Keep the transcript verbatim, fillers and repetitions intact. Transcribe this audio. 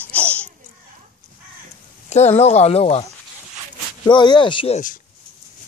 כן, לא רע, לא רע. לא, יש, יש.